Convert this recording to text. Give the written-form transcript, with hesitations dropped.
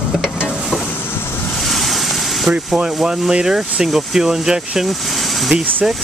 3.1 liter single fuel injection V6.